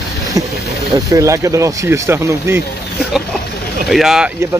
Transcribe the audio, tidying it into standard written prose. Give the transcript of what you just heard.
Het is veel lekkerder als hier staan, of niet? Ja, je bent.